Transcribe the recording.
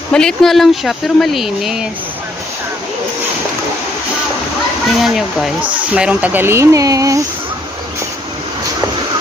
Maliit nga lang siya, pero malinis. Tingnan nyo guys. Mayroong tagalinis.